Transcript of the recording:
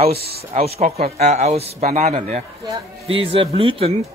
Aus Kokos, aus Bananen, ya. Ja. Diese Blüten.